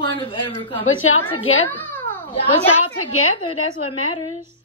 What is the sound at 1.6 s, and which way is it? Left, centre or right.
Cat, centre.